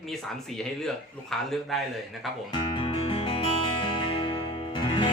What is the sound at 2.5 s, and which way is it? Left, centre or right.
Music, left.